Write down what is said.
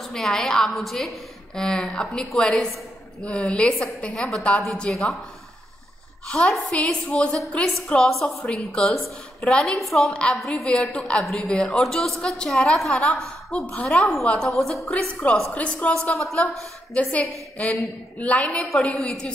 में आए, आप मुझे अपनी क्वेरीज ले सकते हैं, बता दीजिएगा। Her face was a criss cross of wrinkles running from everywhere to everywhere. और जो उसका चेहरा था ना वो भरा हुआ था, was a criss cross. Criss cross का मतलब जैसे लाइनें पड़ी हुई थी।